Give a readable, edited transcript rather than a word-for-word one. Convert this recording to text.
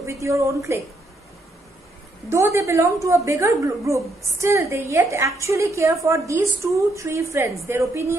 With your own clique. Though they belong to a bigger group, still they yet actually care for these 2-3 friends. Their opinion.